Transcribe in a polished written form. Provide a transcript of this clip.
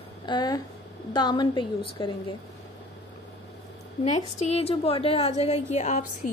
दामन पे यूज़ करेंगे। नेक्स्ट ये जो बॉर्डर आ जाएगा ये आप स्लीव।